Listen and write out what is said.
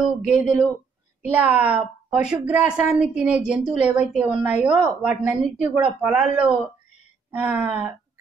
గేదెలు ఇలా పశుగ్రాసాన్ని తినే జంతువులు ఏవైతే ఉన్నాయో వాటినన్నింటినీ కూడా పొలాల్లో.